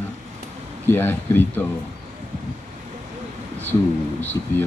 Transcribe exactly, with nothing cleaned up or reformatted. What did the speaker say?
Que ha escrito su, su tío.